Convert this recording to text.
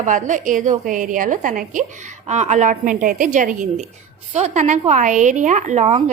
హైదరాబాద్లో ఏదో ఒక ఏరియాలో తనకి అలాట్మెంట్ అయితే జరిగింది. సో తనకు ఆ ఏరియా లాంగ్.